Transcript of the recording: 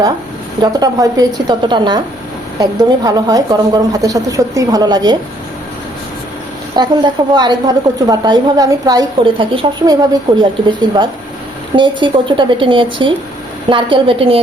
যতটা ভয় পেয়েছি ততটা না, একদমই ভালো হয়। গরম গরম ভাতের সাথে সত্যিই ভালো লাগে। এখন দেখাবো আরেকভাবে কচু বাটা। এইভাবে আমি প্রায়ই করে থাকি, সবসময় এভাবেই করি আর কি বেশিরভাগ। নিয়েছি কচুটা বেটে নিয়েছি, নারকেল বেটে নিয়েছি।